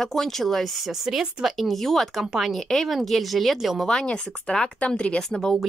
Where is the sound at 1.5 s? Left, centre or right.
Centre.